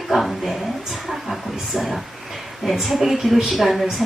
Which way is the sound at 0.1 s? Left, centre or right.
Centre.